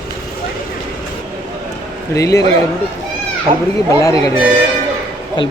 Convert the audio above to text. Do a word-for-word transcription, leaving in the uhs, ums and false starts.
ನೋಡಿ, ಇಲ್ಲಿ ಇರೋ ಗಾಡಿ ಬಂದ್ಬಿಟ್ಟು ಕಲಬುರಗಿ ಬಳ್ಳಾರಿ ಗಾಡಿ ನೋಡಿ.